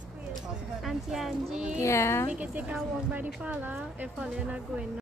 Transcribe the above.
Auntie Angie, Yeah. We can take a walk by the parlor if you're not going.